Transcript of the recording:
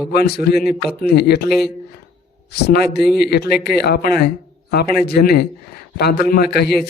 ભગવાન સૂર્યની પત્ની એટલે સ્નાદેવી, એટલે કે આપણે જેને રાંદલમાં કહીએ.